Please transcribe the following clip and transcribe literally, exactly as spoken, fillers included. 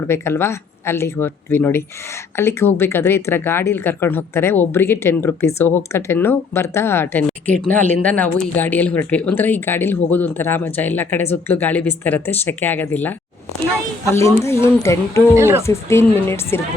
ನೋಡಬೇಕಲ್ವಾ, ಅಲ್ಲಿಗೆ ಹೊರಟ್ವಿ ನೋಡಿ. ಅಲ್ಲಿಗೆ ಹೋಗಬೇಕಾದ್ರೆ ಈ ಥರ ಗಾಡೀಲಿ ಕರ್ಕೊಂಡು ಹೋಗ್ತಾರೆ. ಒಬ್ಬರಿಗೆ ಟೆನ್ ರುಪೀಸು, ಹೋಗ್ತಾ ಟೆನ್ನು, ಬರ್ತಾ ಟೆನ್ ಟಿಕೆಟ್ನ. ಅಲ್ಲಿಂದ ನಾವು ಈ ಗಾಡಿಯಲ್ಲಿ ಹೊರಟ್ವಿ. ಒಂಥರ ಈ ಗಾಡೀಲಿ ಹೋಗೋದು ಒಂಥರ ಮಜಾ. ಎಲ್ಲ ಕಡೆ ಸುತ್ತಲೂ ಗಾಳಿ ಬೀಸ್ತಾ ಇರುತ್ತೆ, ಸೆಕೆ ಆಗೋದಿಲ್ಲ. ಅಲ್ಲಿಂದ ಏನು ten to fifteen minutes ಇರ್ಬೋದು.